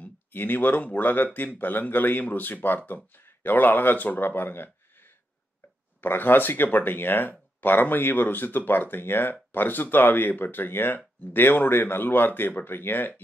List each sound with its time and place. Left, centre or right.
0.0 s speech: left